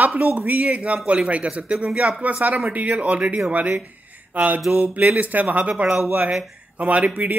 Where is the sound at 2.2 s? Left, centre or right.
Right.